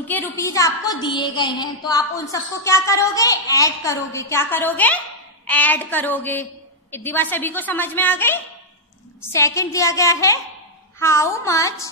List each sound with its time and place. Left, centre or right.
0.1 s a woman's voice: centre